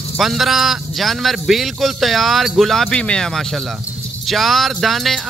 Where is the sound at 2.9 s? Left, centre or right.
Centre.